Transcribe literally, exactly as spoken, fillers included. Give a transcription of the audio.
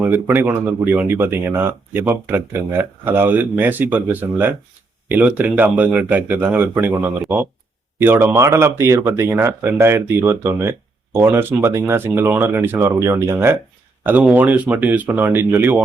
விற்பனை கொண்டு வந்திருக்கக்கூடிய வண்டி பார்த்தீங்கன்னா எம்எஃப் டிராக்டருங்க. அதாவது மேசி பர்கசனில் எழுபத்தி ரெண்டு ஐம்பதுங்கிற டிராக்டர் தாங்க விற்பனை கொண்டு வந்திருக்கோம். இதோட model of the year பார்த்தீங்கன்னா ரெண்டாயிரத்தி இருபத்தொன்று. ஓனர்ஸ்னு பார்த்தீங்கன்னா சிங்கிள் ஓனர் கண்டிஷனில் வரக்கூடிய வண்டி தாங்க. அதுவும் ஓன் யூஸ் மட்டும் யூஸ் பண்ண வண்டின்னு சொல்லி.